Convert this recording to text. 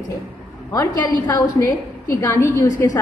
थे। और क्या लिखा उसने कि गांधी जी उसके साथ।